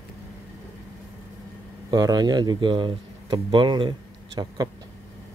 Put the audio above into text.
Baranya juga tebal ya, cakep.